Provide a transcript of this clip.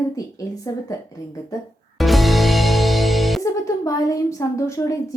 Elizabeth രംഗത്ത്. എലിസബത്തും ബാലയും സന്തോഷോടെ.